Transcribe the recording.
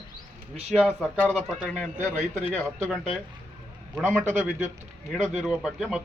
ವಿಷಯ: ಸರ್ಕಾರದ ಪ್ರಕಟಣೆಯಂತೆ ರೈತರಿಗೆ 10 ಗಂಟೆ ಗುಣಮಟ್ಟದ ವಿದ್ಯುತ್ ನೀಡದಿರುವ ಬಗ್ಗೆ. ಮತ್ತು.